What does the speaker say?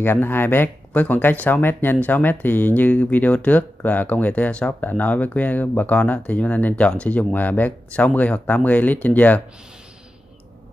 Gắn hai bét với khoảng cách 6 m x 6 m thì như video trước là công nghệ Tưới Shop đã nói với quý bà con đó, thì chúng ta nên chọn sử dụng bét 60 hoặc 80 lít trên giờ.